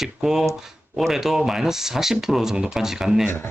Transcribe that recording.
찍고 올해도 마이너스 40% 정도까지 갔네요.